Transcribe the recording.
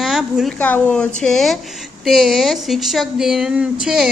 ભૂલકાઓ છે તે શિક્ષક દિન છે.